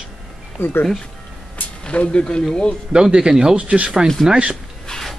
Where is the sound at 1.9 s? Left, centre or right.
Left.